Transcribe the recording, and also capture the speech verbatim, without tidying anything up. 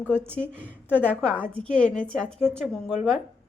করছি। তো দেখো আজকে এনেছি, আজকে হচ্ছে মঙ্গলবার।